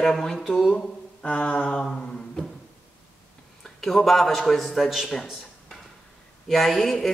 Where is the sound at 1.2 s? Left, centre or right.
Left.